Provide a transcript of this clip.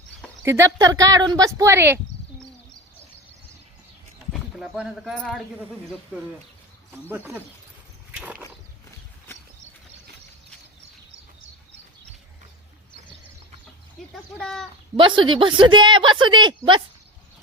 ते दप्तर काढून बस पोरे. चिखला पाण्याचं काय अडकीचं तुम्ही दप्तर, बस चल. तिथं पुढं. बसू दे, बसू दे, बसू दे, बस.